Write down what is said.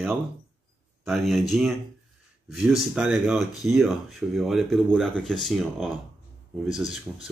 Ela tá alinhadinha. Viu se tá legal aqui, ó. Deixa eu ver, olha pelo buraco aqui assim, ó. Vamos ver se eu